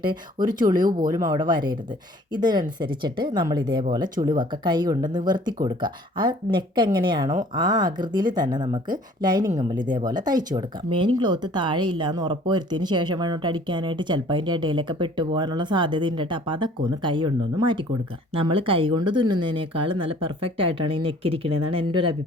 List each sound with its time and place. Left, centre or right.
0.0 s speech: centre